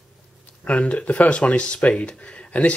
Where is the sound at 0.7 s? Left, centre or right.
Left.